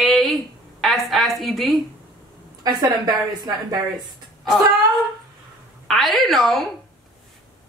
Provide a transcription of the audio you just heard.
I said embarrassed, not embarrassed. Oh. So? I didn't know.